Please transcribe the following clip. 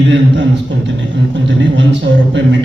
ಇದೆ ಅಂತ ಅನ್ಕೊಂತೀನಿ. ₹1,000 ಮೀಟರ್.